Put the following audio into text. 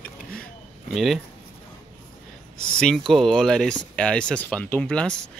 Mire, $5 a esas pantuflas.